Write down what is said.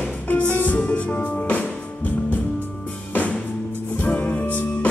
Guess it's always my right.